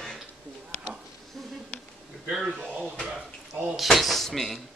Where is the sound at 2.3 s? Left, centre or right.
Centre.